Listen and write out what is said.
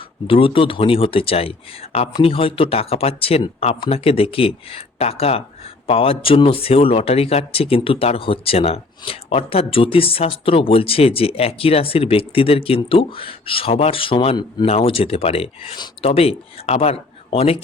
দ্রুত ধনী হতে চায়। আপনি হয়তো টাকা পাচ্ছেন, আপনাকে দেখে টাকা পাওয়ার জন্য সেও লটারি কাটছে, কিন্তু তার হচ্ছে না। অর্থাৎ জ্যোতিষশাস্ত্র বলছে যে একই রাশির ব্যক্তিদের কিন্তু সবার সমান নাও যেতে পারে। তবে আবার অনেক।